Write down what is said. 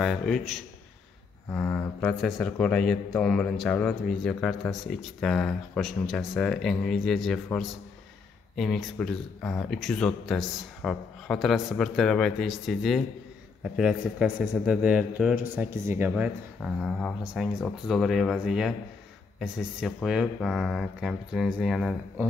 3, protsessor Core i7 11-avlod, video kartasi ikkita, qo'shimchasi Nvidia GeForce MX 330. Hop, xotirasi 1 terabayt HDD, оперативка si esa DDR4 8 gigabayt. Xohlasangiz 30 dollar evaziga SSD qo'yib, kompyuteringizni yana 10.